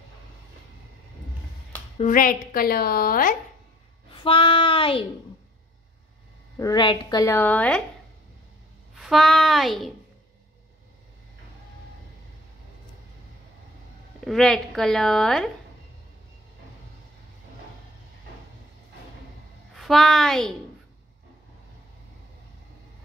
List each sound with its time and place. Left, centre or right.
2.0 s a woman's voice: left
4.1 s speech: left
6.6 s a woman's voice: centre
8.9 s a child's voice: centre
14.2 s a woman's voice: centre
19.7 s a woman's voice: centre